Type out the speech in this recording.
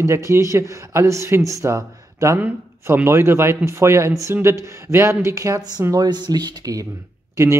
In der Kirche alles finster, dann, vom neugeweihten Feuer entzündet, werden die Kerzen neues Licht geben.